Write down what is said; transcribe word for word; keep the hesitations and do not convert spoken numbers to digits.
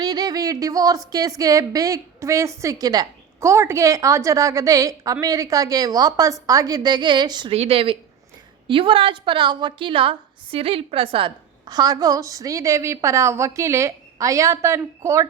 Sridevi divorce ಕೇಸ್ಗೆ big twist ಸಿಕ್ಕಿದೆ. ಕೋರ್ಟ್ಗೆ ಹಾಜರಾಗದೆ ಅಮೆರಿಕಾಗೆ ವಾಪಸ್ ಆಗಿದ್ದೇಗೆ ಶ್ರೀದೇವಿ. ಯುವರಾಜ್ ಪರ ವಕೀಲ ಸಿರಿಲ್ ಪ್ರಸಾದ್ ಹಾಗೂ ಶ್ರೀದೇವಿ ಪರ ವಕೀಲೆ ಅಯಾತನ್ ಕೋರ್ಟ್.